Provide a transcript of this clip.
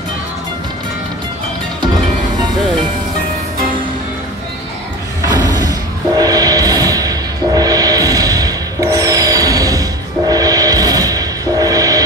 Okay.